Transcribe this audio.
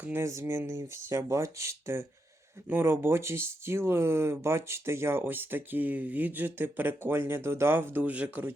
не змінився, бачите. Ну, робочий стіл, бачите, я ось такі віджети прикольні додав, дуже круті.